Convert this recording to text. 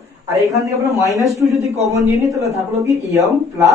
আর এখান থেকে আমরা -2 যদি কমন নিয়ে নিই, তাহলে থাকলো কি? M plus.